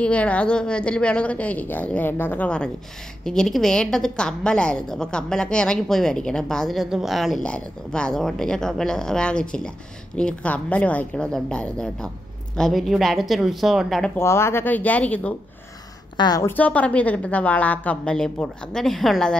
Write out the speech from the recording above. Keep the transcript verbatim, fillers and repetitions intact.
വേണം, അത് എന്തെങ്കിലും വേണമെന്നൊക്കെ ചോദിച്ചു. ഞാൻ വേണ്ടെന്നൊക്കെ പറഞ്ഞ്. എനിക്ക് വേണ്ടത് കമ്മലായിരുന്നു. അപ്പോൾ കമ്മലൊക്കെ ഇറങ്ങിപ്പോയി മേടിക്കണം. അപ്പോൾ അതിനൊന്നും ആളില്ലായിരുന്നു. അപ്പോൾ അതുകൊണ്ട് ഞാൻ കമ്മൽ വാങ്ങിച്ചില്ല. എനിക്ക് കമ്മൽ വാങ്ങിക്കണമെന്നുണ്ടായിരുന്നു കേട്ടോ. അത് പിന്നെ ഇവിടെ അടുത്തൊരു ഉത്സവമുണ്ട്, അവിടെ പോകാമെന്നൊക്കെ വിചാരിക്കുന്നു. ആ ഉത്സവപ്പറമ്പിൽ നിന്ന് കിട്ടുന്ന വള, കമ്മൽ, അങ്ങനെയുള്ളത്.